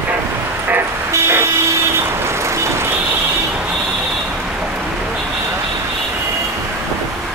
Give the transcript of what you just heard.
(no speech)